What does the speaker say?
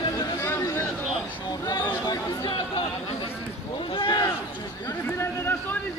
Yarı finalde nasıl oynayacağız?